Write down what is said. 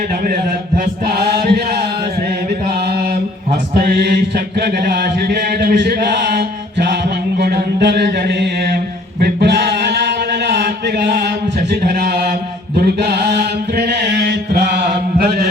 సద్హస్తాభిరాసేవితాం హస్తైశ్చక్రగదాశికేటవిశిఖా చాపంగుణం దర్జనీం బిభ్రాణామలనాత్మికాం శశిధరాం దుర్గాం త్రినేత్రాం భజే.